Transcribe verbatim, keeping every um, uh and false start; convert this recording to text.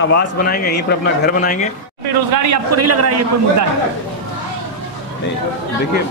आवास बनाएंगे, यहीं पर अपना घर बनाएंगे। बेरोजगारी आपको नहीं लग रहा है ये कोई मुद्दा है? नहीं, देखिए।